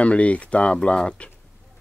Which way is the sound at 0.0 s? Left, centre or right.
Left.